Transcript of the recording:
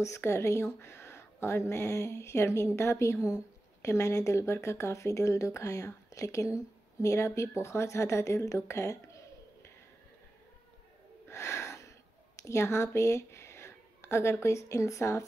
कर रही हूँ और मैं शर्मिंदा भी हूँ कि मैंने दिलबर का काफ़ी दिल दुखाया, लेकिन मेरा भी बहुत ज़्यादा दिल दुखा है। यहाँ पे अगर कोई इंसाफ।